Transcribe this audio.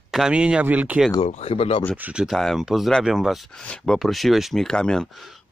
Kamienia Wielkiego, chyba dobrze przeczytałem. Pozdrawiam was, bo prosiłeś mnie, Kamian.